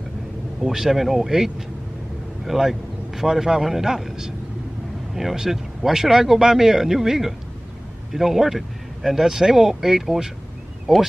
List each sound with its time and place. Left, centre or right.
0.6 s a man's voice: centre